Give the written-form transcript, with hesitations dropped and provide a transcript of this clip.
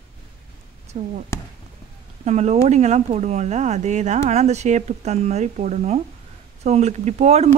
So நம்ம லோடிங்கெல்லாம் போடுவோம்ல, அதே தான், ஆனால் அந்த ஷேப்புக்கு தகுந்த மாதிரி போடணும். ஸோ உங்களுக்கு இப்படி போடும்போது